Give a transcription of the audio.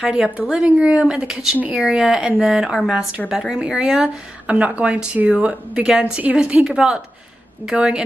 Tidy up the living room and the kitchen area and then our master bedroom area. I'm not going to begin to even think about going